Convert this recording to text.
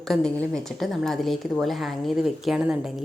എന്തെങ്കിലും വെച്ചിട്ട് നമ്മൾ അതിലേക്ക് ഇതുപോലെ ഹാങ് ചെയ്ത് വെക്കുകയാണെന്നുണ്ടെങ്കിൽ.